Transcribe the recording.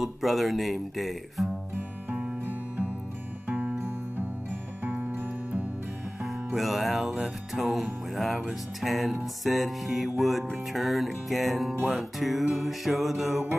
Brother named Dave. Well, Al left home when I was 10 and said he would return again. Want to show the world.